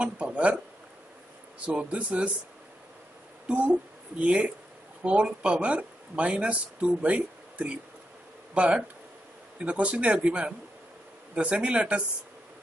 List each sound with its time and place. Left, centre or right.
0.0 s speech: right
1.7 s speech: right
3.4 s speech: centre